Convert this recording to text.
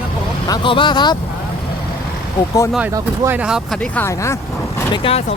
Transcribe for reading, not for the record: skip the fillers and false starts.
ครับขอบมากครับ โอ้โกนหน่อยตอนคุณช่วยนะครับคันที่ขายนะเมกา